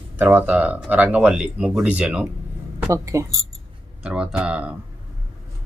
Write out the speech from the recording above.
తర్వాత రంగవల్లి ముగ్గు design. Okay. తర్వాత.